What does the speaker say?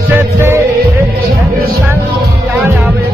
এসেছে।